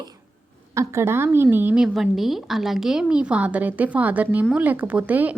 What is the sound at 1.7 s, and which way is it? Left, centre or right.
A woman's voice, centre.